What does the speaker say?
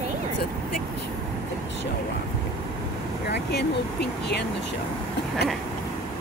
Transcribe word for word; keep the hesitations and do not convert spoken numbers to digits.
It's a thick, thick shell rock. Here, I can't hold Pinky and the shell.